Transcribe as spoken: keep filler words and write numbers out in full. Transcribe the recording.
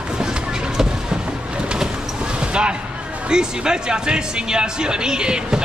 来，你是欲食这新椰小你的？